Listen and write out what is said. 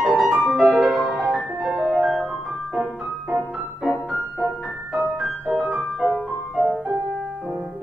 (no speech)